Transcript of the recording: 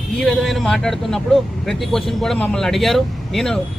ఈ విధమైన మాట్లాడుతున్నప్పుడు ప్రతి క్వశ్చన్ కూడా మమ్మల్ని అడిగారు. నేను